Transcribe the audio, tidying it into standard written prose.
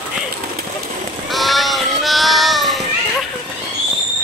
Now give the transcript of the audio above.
Oh no!